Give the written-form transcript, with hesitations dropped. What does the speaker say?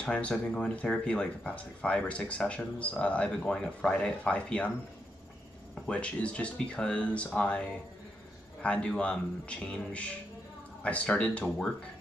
Times I've been going to therapy, like the past like 5 or 6 sessions, I've been going at Friday at 5 p.m., which is just because I had to change. I started to work.